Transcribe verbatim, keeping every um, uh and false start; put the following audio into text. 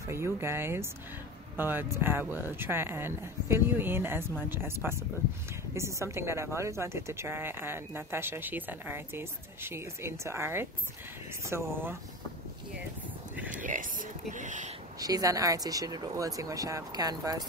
For you guys, but I will try and fill you in as much as possible. This is something that I've always wanted to try, and Natasha, she's an artist. She is into arts, so yes, yes, she's an artist. She do the whole thing where she have canvas.